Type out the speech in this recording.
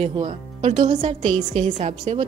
में हुआ और 2023 के हिसाब से वो।